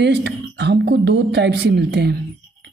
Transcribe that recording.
Paste हमको दो type से मिलते हैं।